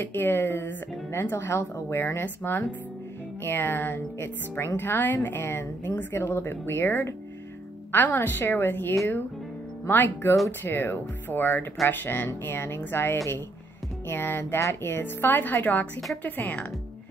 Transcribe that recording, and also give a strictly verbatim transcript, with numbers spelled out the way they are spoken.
It is Mental Health Awareness Month, and it's springtime and things get a little bit weird. I want to share with you my go-to for depression and anxiety, and that is five hydroxytryptophan.